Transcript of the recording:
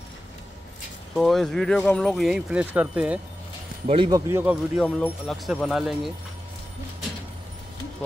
तो इस वीडियो को हम लोग यहीं फिनिश करते हैं। बड़ी बकरियों का वीडियो हम लोग अलग से बना लेंगे। तो।